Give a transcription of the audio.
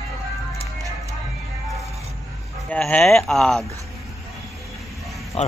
क्या है आग। और।